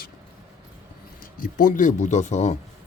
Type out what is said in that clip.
이 본드에 묻어서.